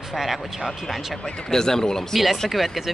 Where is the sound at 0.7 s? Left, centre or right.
Centre.